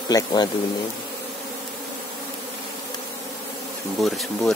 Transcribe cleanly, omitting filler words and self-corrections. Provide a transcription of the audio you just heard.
Plek matune. Sembur, sembur.